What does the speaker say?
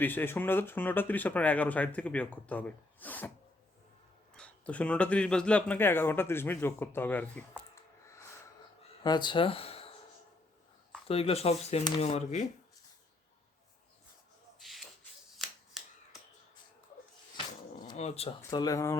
এই 0টা 30 আপনার 11:60 থেকে বিয়োগ করতে হবে। তো 0টা 30 বাজলে আপনাকে 11 ঘন্টা 30 মিনিট যোগ করতে হবে আর কি। আচ্ছা, তো এগুলো সব সেম নিয়ম আর কি। আচ্ছা, তাহলে এখন।